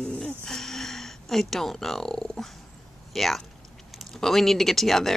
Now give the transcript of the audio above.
I don't know. Yeah. But we need to get together.